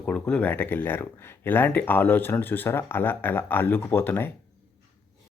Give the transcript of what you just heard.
కొడుకులు వేటకెళ్ళారు. ఇలాంటి ఆలోచనలు చూసారా అలా ఎలా అల్లుకుపోతున్నాయి.